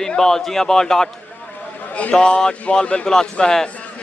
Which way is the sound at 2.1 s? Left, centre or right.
Centre.